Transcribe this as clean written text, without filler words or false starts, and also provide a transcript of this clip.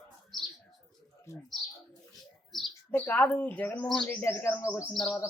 అంటే కాదు, జగన్మోహన్ రెడ్డి అధికారంలోకి వచ్చిన తర్వాత.